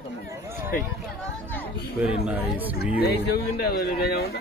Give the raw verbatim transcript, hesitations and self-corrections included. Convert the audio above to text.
Very nice view.